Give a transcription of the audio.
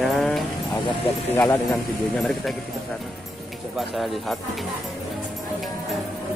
Agar tidak ketinggalan dengan videonya. Mari kita ikuti bersama. Coba saya lihat.